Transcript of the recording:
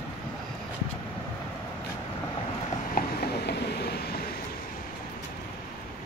(no speech)